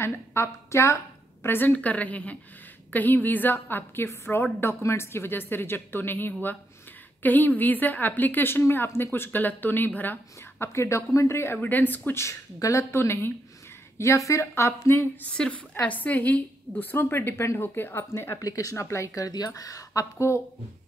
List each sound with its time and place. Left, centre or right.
0.0 s a woman's voice: left
1.4 s a woman's voice: left
10.6 s a woman's voice: left
11.5 s a woman's voice: left
15.3 s a woman's voice: centre; by 18.4 s left
18.4 s speech: left